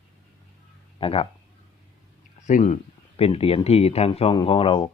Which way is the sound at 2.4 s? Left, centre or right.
Left.